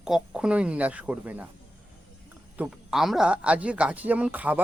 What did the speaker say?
কখনোই নিরাশ করবে না। তো আমরা আজকে গাছে যেমন খাবার